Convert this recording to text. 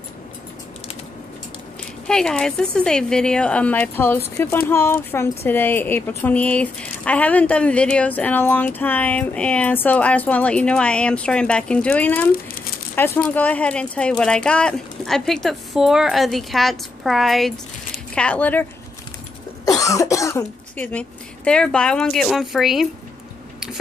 Hey guys, this is a video of my Publix coupon haul from today, April 28th. I haven't done videos in a long time, and so I just want to let you know I am starting back and doing them. I just want to go ahead and tell you what I got. I picked up 4 of the Cat's Pride's cat litter. Excuse me. They're buy one, get one free.